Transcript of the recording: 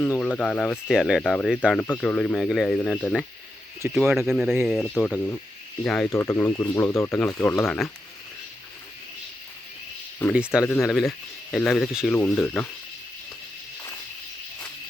ഒന്നുമുള്ള കാലാവസ്ഥയല്ല കേട്ടോ. അവർ തണുപ്പൊക്കെ ഉള്ളൊരു മേഖലയായതിനാൽ തന്നെ ചുറ്റുപാടൊക്കെ നിറയെ ഏലത്തോട്ടങ്ങളും ചായത്തോട്ടങ്ങളും കുരുമുളക് തോട്ടങ്ങളൊക്കെ ഉള്ളതാണ്. നമ്മുടെ ഈ സ്ഥലത്ത് നിലവിൽ എല്ലാവിധ കൃഷികളും ഉണ്ട് കേട്ടോ.